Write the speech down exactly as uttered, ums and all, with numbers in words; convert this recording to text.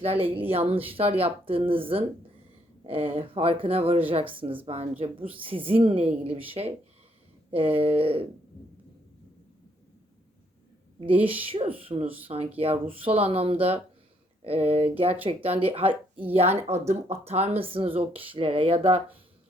İlgili yanlışlar yaptığınızın e, farkına varacaksınız bence. Bu sizinle ilgili bir şey. E, değişiyorsunuz sanki ya ruhsal anlamda e, gerçekten de, ha, yani adım atar mısınız o kişilere ya da